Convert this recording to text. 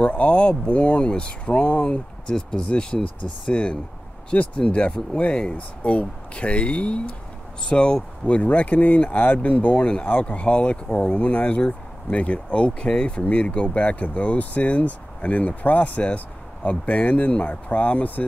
We're all born with strong dispositions to sin, just in different ways. Okay. So, would reckoning I'd been born an alcoholic or a womanizer make it okay for me to go back to those sins and in the process abandon my promises?